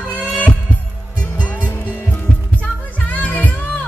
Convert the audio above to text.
想不想要礼物？